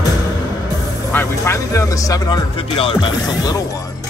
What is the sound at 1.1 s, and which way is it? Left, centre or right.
Speech, centre.